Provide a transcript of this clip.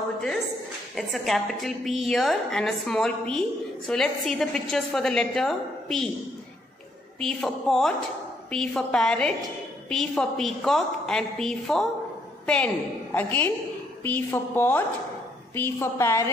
How it is? It's a capital P here and a small p. So let's see the pictures for the letter P. P for pot, P for parrot, P for peacock and P for pen. Again, P for pot, P for parrot.